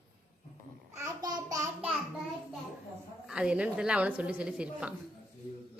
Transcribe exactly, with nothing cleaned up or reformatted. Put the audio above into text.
அது என்னன்னு தெரியல, அவனை சொல்லி சொல்லி சிரிப்பான்.